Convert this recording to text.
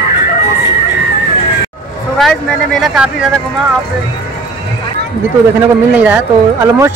तो गाइस मैंने मेला काफ़ी ज़्यादा घुमा, अब भी तो देखने को मिल नहीं रहा है, तो ऑलमोस्ट।